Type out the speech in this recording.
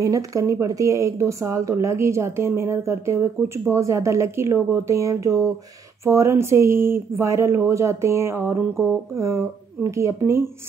मेहनत करनी पड़ती है, 1-2 साल तो लग ही जाते हैं मेहनत करते हुए। कुछ बहुत ज़्यादा लकी लोग होते हैं जो फ़ौरन से ही वायरल हो जाते हैं और उनको उनकी अपनी।